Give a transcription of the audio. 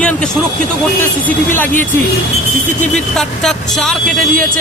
ইউনিয়নকে সুরক্ষিত করতে সিসিটিভি লাগিয়েছি, সিসিটিভির তারটা চার কেটে দিয়েছে।